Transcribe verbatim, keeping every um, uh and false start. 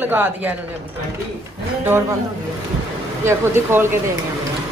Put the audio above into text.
लगा दिया इन्होंने अभी तो। डोर बंद हो गया, ये खुद ही खोल के देंगे हमें।